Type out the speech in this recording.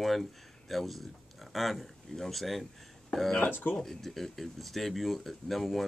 One, that was an honor. You know what I'm saying? No, that's cool. It was debut number one.